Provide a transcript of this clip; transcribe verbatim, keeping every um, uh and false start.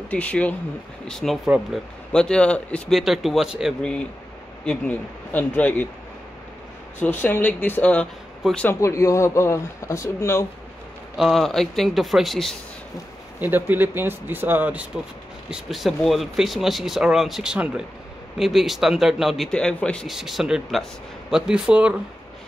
Tissue is no problem, but uh, it's better to wash every evening and dry it. So same like this, uh, for example, you have, uh, as of now, uh, I think the price is in the Philippines, this uh, dispo- disposable face mask is around six hundred. Maybe standard now, D T I price is six hundred plus. But before,